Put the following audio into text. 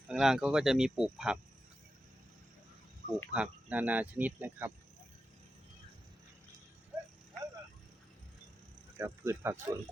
ข้างล่างเขาก็จะมีปลูกผัก นานาชนิดนะครับ กับพืชผักสวน